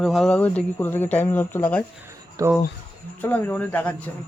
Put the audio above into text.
ভালো লাগবে। দেখি কোথা থেকে টাইম ল্যাপসটা লাগাই। তো চলো আমি তোমাদের দেখাচ্ছি। আমি।